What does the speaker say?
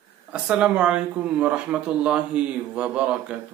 Assalamualaikum warahmatullahi wabarakatuh.